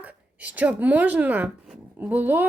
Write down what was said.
Щоб можна було.